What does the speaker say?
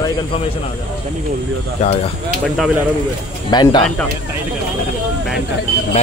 भाई कंफर्मेशन आ गया, नहीं बोल दिया था। क्या आ गया? बंटा भी ला रहा हूँ। बेंटा। बेंटा।